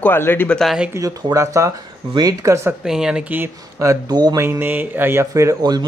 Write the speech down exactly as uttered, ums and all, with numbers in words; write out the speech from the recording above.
Already बताया है कि जो थोड़ा सा वेट कर सकते हैं, यानी कि दो महीने या फिर ऑलमोस्ट।